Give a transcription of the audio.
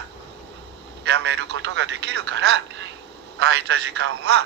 やめることができるから、空いた時間は。